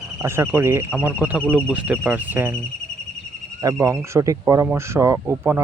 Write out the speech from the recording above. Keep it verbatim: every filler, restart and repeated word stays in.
আশা করি আমার কথাগুলো বুঝতে পারছেন এবং সঠিক পরামর্শ ও।